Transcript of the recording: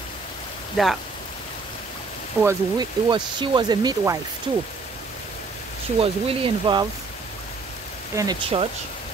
That she was a midwife too. She was really involved in the church.